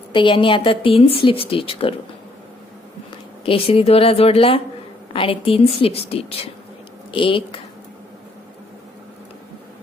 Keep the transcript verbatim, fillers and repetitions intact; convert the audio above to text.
तर यांनी आता तीन स्लिप स्टिच करू. केशरी दोरा जोडला आणि तीन स्लिप स्टिच, एक.